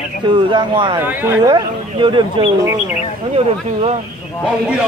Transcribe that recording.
Trừ ra ngoài, trừ đấy, nhiều điểm trừ, có nhiều điểm trừ không? Vòng thi đấu.